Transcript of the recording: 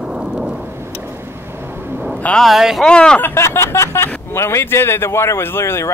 Hi. Oh! When we did it, the water was literally right.